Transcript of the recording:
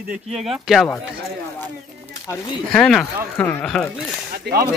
देखिएगा। क्या बात है ना।